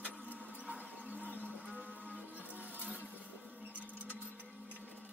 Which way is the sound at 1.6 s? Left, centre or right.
Right.